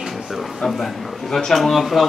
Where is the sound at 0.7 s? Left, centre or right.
Centre.